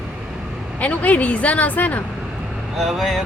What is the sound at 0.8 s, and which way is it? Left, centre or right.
Speech, centre.